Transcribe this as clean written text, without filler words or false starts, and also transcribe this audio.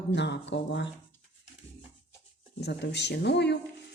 Однакова за товщиною.